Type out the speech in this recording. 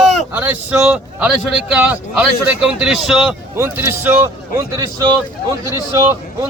250, 250 টাকা, 250 টাকা, 2900, 2900, 2900, 2900।